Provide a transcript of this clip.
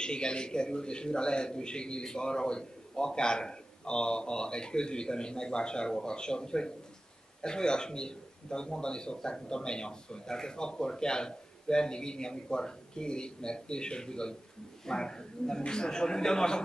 Elé kerül, és újra lehetőség nyílik arra, hogy akár egy közgyűjteményt megvásárolhassa. Úgyhogy ez olyasmi, mint ahogy mondani szokták, mint a menyasszony. Tehát ezt akkor kell venni, vinni, amikor kérik, mert később bizony már nem biztos, hogy ugyanazok.